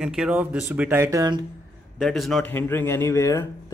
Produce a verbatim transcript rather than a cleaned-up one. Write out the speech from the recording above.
Care of. This will be tightened. That is not hindering anywhere.